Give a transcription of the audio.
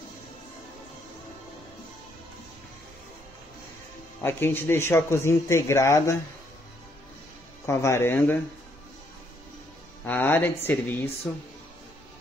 Aqui a gente deixou a cozinha integrada com a varanda, a área de serviço.